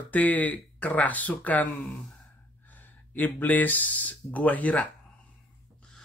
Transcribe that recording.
Seperti kerasukan iblis Gua Hira.